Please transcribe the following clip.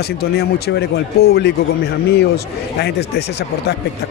Sintonía muy chévere con el público, con mis amigos, la gente se porta espectacular.